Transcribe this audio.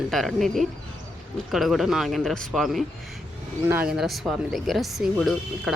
అంటారండి ఇది. ఇక్కడ కూడా నాగేంద్ర స్వామి దగ్గర శివుడు ఇక్కడ.